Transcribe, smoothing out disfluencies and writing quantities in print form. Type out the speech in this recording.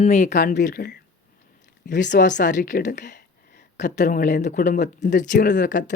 நன்மையை காண்பீர்கள். விசுவாச அறிக்கையிடுங்க. கர்த்தர் உங்களை இந்த குடும்ப இந்த ஜீவனத்தில் கர்த்தர்.